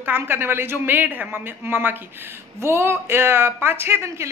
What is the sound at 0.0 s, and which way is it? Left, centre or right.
Speech, right.